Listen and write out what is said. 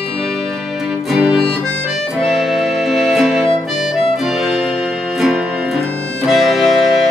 (no speech)